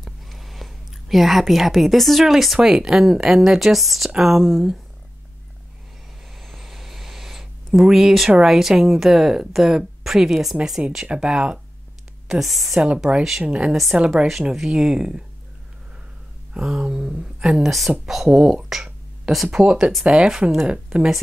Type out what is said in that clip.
Yeah, happy, happy. This is really sweet, and they're just reiterating the previous message about the celebration and the celebration of you, and the support that's there from the message.